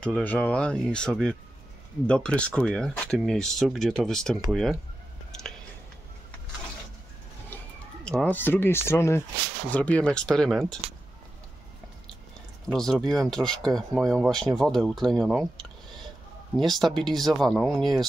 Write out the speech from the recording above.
Tu leżała i sobie dopryskuję w tym miejscu, gdzie to występuje. A z drugiej strony zrobiłem eksperyment. Rozrobiłem troszkę moją właśnie wodę utlenioną, niestabilizowaną, nie jest.